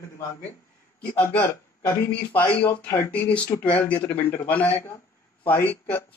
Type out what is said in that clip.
दिमाग में कि अगर कभी भी 5 ऑफ 13 is to 12 दिया तो रिमाइंडर 1 आएगा, 5।